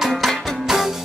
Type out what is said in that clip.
(no speech)